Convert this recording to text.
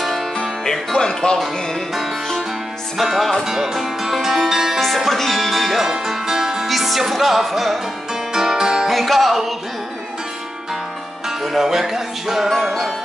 Enquanto alguns se matavam, se perdiam e se afogavam num caldo que não é canja.